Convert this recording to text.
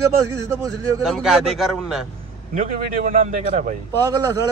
के पास किसी से पूछ लियो। धमका दे कर उनने। न्यू की वीडियो बना दे कर भाई। पागल है साले।